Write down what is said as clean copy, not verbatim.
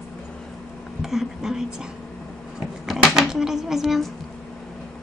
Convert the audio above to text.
Так, давайте красненьким возьмем.